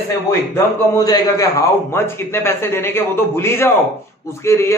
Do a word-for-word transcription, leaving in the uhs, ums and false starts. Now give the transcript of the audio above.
है वो एकदम कम हो जाएगा कि how much, कितने पैसे देने के वो तो भूल ही जाओ। उसके लिए।